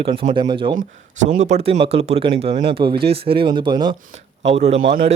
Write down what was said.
கன்ஃபார்மாக டேமேஜ் ஆகும். ஸோ உங்கள் படத்தையும் மக்கள் புறக்கணிப்பாங்க. ஏன்னா இப்போ விஜய் சாரே வந்து பார்த்தீங்கன்னா அவரோட மாநாடே.